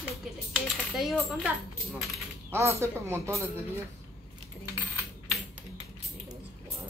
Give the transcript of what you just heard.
Lo que le quepa. ¿Te ayudo a contar? No. Ah, sepan montones de 10. 3, 2, 4.